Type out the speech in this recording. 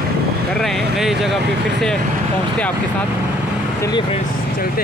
कर रहे हैं, नई जगह पे फिर से पहुंचते हैं आपके साथ। चलिए फ्रेंड्स चलते।